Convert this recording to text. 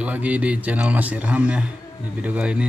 Lagi di channel Mas Irham ya. Di video kali ini